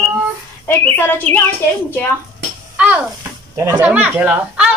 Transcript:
Ê, cứ sao là chị nhau chị không chị à? Ờ. Cái này cháu một chế là.